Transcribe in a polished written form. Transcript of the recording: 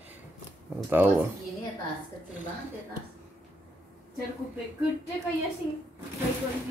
Tahu. Segini ya tas, kecil banget ya tas. Jarku gede kayak sing.